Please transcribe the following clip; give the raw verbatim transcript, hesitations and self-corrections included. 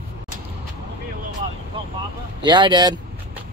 Yeah, I did.